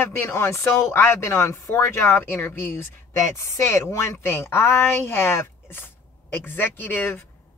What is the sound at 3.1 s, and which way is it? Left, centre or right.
Speech, left.